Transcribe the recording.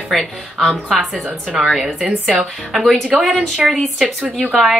Different classes and scenarios. And so I'm going to go ahead and share these tips with you guys.